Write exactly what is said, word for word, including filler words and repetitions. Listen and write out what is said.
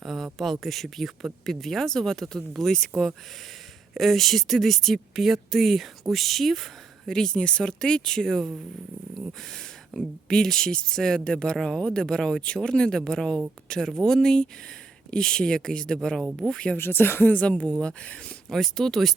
Палки, щоб їх підв'язувати. Тут близько шістдесяти п'яти кущів, різні сорти. Більшість це дебарао, дебарао чорний, дебарао червоний. І ще якийсь дебарао був, я вже забула. Ось тут ось.